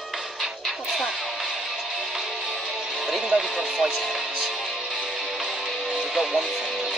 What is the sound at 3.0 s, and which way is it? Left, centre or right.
Speech, centre.